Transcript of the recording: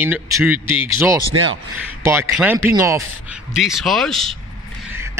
Into the exhaust. Now, by clamping off this hose